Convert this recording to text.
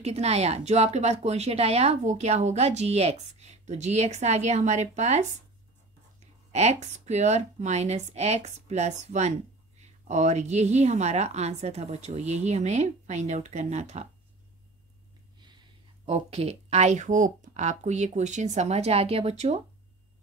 कितना आया? जो आपके पास कोएफिशिएंट आया वो क्या होगा? जी एक्स। तो जी एक्स आ गया हमारे पास x square minus x plus 1 और यही हमारा आंसर था बच्चों, यही हमें फाइंड आउट करना था। Okay, I hope आपको ये क्वेश्चन समझ आ गया बच्चों।